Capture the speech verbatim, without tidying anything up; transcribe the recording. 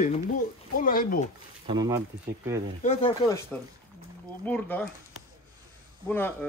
Bu olay bu. Tamam abi, teşekkür ederim. Evet arkadaşlar, bu, burada buna.